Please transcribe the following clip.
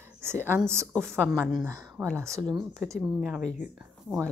C'est Hans Hofmann. Voilà, c'est le petit merveilleux. Voilà.